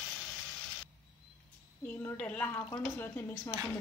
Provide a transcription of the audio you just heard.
ಈಗ ನೋಡಿರಿ, ಎಲ್ಲ ಹಾಕೊಂಡು ಸ್ವಲ್ಪ ಮಿಕ್ಸ್ ಮಾಡ್ಕೊಂಡು.